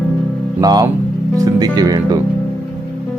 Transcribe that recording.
நாம் சிந்திக்க வேண்டும்.